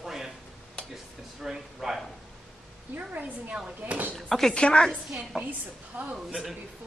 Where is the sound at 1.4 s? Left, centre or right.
Centre.